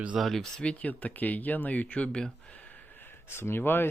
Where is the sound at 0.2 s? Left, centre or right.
Centre.